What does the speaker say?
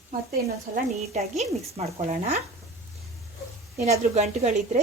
ಮತ್ತೆ ಇನ್ನೊಂದು ಸಲ ನೀಟಾಗಿ ಮಿಕ್ಸ್ ಮಾಡ್ಕೊಳ್ಳೋಣ. ಏನಾದರೂ ಗಂಟುಗಳಿದ್ದರೆ.